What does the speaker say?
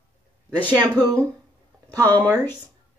The shampoo, Palmer's.